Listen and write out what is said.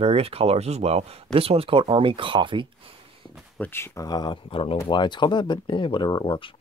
Various colors as well. This one's called Army Coffee, which I don't know why it's called that, but whatever, it works.